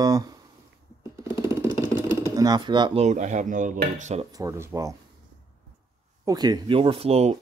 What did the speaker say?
And after that load, I have another load set up for it as well. Okay, the overflow